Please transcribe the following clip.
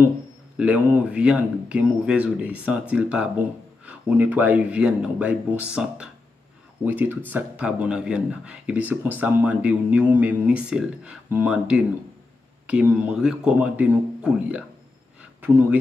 Lè yon vyann gen movèz odè, li santi l pa bon, ou netwaye vyann nan, ou bay bon sant, ou wete tout sa k pa bon nan vyann nan. Ebyen se konsa m mande w, ni ou menm ni sè l, m mande nou, ke m rekòmande nou koulye a, pou nou.